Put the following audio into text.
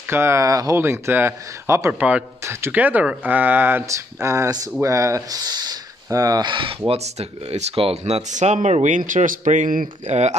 holding the upper part together, and as what's it's called? Not summer, winter, spring,